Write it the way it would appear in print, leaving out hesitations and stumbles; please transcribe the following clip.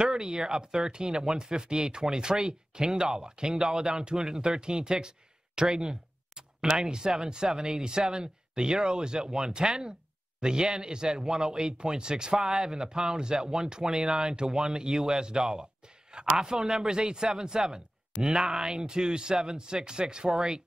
30-year up 13 at 158.23. King dollar down 213 ticks, trading 97.787. The euro is at 110. The yen is at 108.65, and the pound is at 129 to 1 U.S. dollar. Our phone number is 877-927-6648.